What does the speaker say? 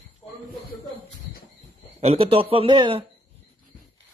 And we can talk from there.